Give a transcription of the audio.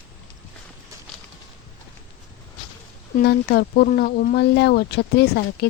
नंतर पूर्ण उमलल्यावर छत्रीसारखे.